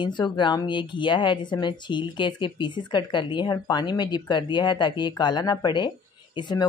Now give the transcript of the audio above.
300 ग्राम ये घिया है जिसे मैंने छील के इसके पीसेस कट कर लिए हैं और पानी में डिप कर दिया है ताकि ये काला ना पड़े। इसे मैं